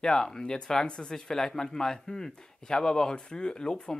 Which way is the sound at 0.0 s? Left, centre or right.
Centre.